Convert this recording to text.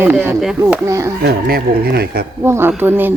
ลูกแน่ เออแม่วงให้หน่อยครับ วงเอาตัวเน้น